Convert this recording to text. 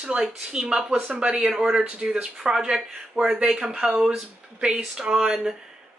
To like team up with somebody in order to do this project where they compose based on